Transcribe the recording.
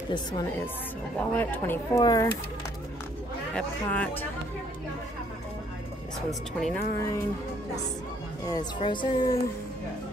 This one is a wallet, 24. Epcot. This one's 29. This is Frozen.